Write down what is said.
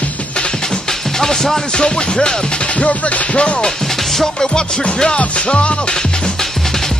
I'm a sign so wicked. Here it go. Show me what you got, son.